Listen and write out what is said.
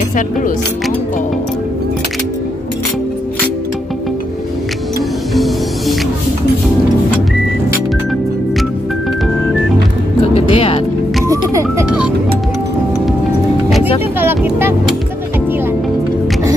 Geser dulu semongko. Kegedean. Tapi itu kalau kita itu kekecilan.